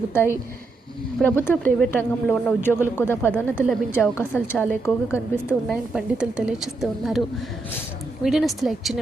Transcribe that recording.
ప్రభుత్వ, ప్రైవేట్ రంగంలో ఉన్న ఉద్యోగులకు కూడా పదోన్నతి లభించే అవకాశాలు చాలా ఎక్కువగా కనిపిస్తూ ఉన్నాయని పండితులు తెలియజేస్తూ ఉన్నారు. వీడియో నచ్చితే లైక్ చేయండి.